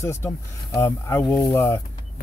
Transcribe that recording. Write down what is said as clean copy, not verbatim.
System. I will.